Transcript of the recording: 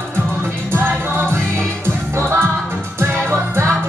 Друзі, хай молитви слова, небо.